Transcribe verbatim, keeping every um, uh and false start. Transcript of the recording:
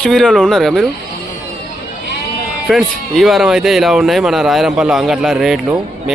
వీడియోలో ఉన్నారు కదా మీరు. ఫ్రెండ్స్, ఈ వారం అయితే ఇలా ఉన్నాయి మన రాయరంపల్లి అంగట్ల రేట్లు.